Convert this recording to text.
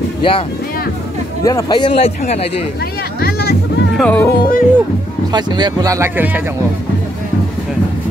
Yang. Yang phai yang lai thangkha nai di. Oh, sa simi kula lakhe sai tongo.